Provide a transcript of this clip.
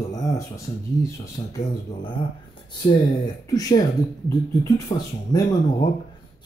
Dollars, 70, 75 dollars. C'est tout cher de toute façon, même en Europe.